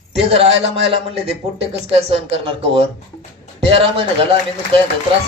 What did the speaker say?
ते जर आयला मायला म्हणले ते पोट्टे कसं काय सहन करणार कवर? 13 महिने झाला आम्ही नुसता यांचा त्रास.